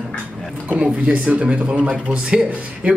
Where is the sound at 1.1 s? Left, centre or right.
Right.